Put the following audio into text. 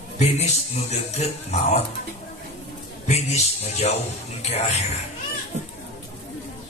Finish nu deket maot, finish nu jauh engke akhirat.